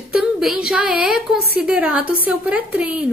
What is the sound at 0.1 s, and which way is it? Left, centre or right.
A woman's voice, centre.